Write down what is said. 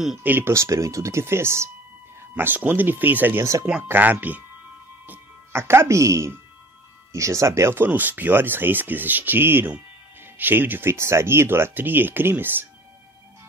Ele prosperou em tudo que fez. Mas quando ele fez aliança com Acabe, Acabe e Jezabel foram os piores reis que existiram, cheios de feitiçaria, idolatria e crimes.